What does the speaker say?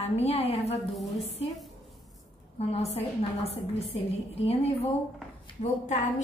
A minha erva doce na nossa glicerina e vou voltar a